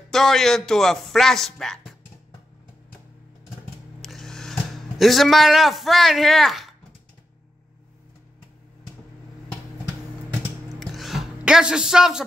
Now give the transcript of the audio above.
Throw you into a flashback. This is my little friend here. Get yourself some.